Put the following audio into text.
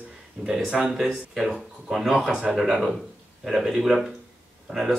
interesantes, que los conozcas a lo largo de la película, ponerlos.